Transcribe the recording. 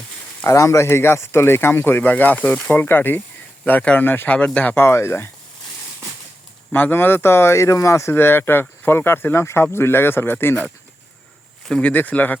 আর আমরা সেই গাছ তলে কাম করি বা গাছের ফল কাটি, যার কারণে সাপের দেখা পাওয়া যায়। মাঝে মাঝে তো এরকম আছে যে একটা ফল কাটছিলাম, সাপ জুই লাগে সরকার 3 হাত। তুমি কি দেখছিলা?